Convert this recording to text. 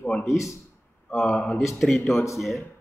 On these three dots here.